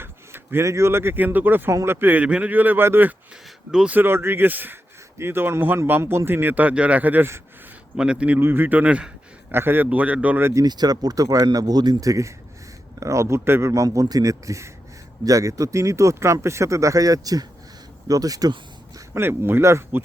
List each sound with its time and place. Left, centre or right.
0.0 s a sound: right
0.6 s a man's voice: right
3.7 s a man's voice: centre
3.9 s a man's voice: right
7.9 s a man's voice: centre
8.4 s a man's voice: right
9.5 s a man's voice: right
10.7 s speech: right
11.4 s speech: right
12.0 s speech: right
13.8 s speech: right
18.9 s speech: right